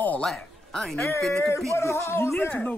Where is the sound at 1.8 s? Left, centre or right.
Left.